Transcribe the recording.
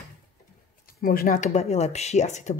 Možná to bude i lepší, asi to